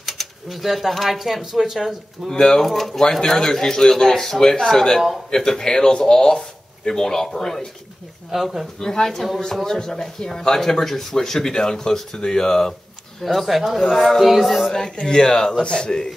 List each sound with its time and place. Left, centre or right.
0.0 s speech: centre
2.2 s speech: centre
2.6 s speech: centre
3.0 s speech: centre
8.3 s speech: centre
8.7 s speech: centre
13.2 s speech: centre
14.7 s a man's voice: centre